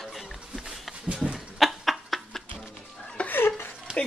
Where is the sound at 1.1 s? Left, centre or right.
Right.